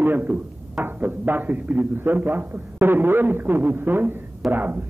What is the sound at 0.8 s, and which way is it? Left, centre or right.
A man's voice, right.